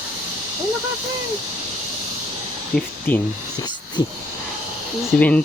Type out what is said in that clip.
15, 16, 17.